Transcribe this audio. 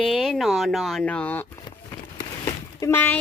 หน่อหน่อหน่อ พี่ไม้